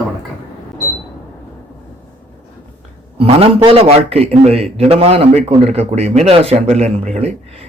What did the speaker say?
வணக்கம். மனம் போல வாழ்க்கை என்பதை திடமாக நம்பிக்கொண்டிருக்கக்கூடிய மீனராசி அன்பர்களே, நண்பர்களே,